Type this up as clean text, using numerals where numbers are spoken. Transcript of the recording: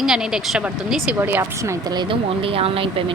అనేది ఎక్స్ట్రా పడుతుంది. COD option అయితే లేదు, only online payment.